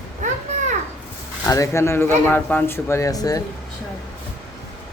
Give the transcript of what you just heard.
আর এখানে হলো মার পান সুপারি আছে।